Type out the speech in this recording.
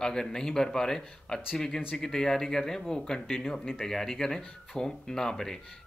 अगर नहीं भर पा रहे, अच्छी वैकेंसी की तैयारी कर रहे हैं, वो कंटिन्यू अपनी तैयारी करें, फॉर्म ना भरें।